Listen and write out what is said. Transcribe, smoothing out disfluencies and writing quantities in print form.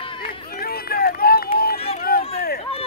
It's you there, no Logan go there.